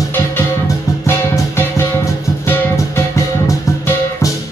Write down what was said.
(no speech)